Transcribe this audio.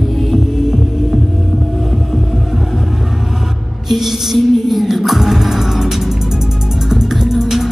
You should see me in the crowd. I'm gonna.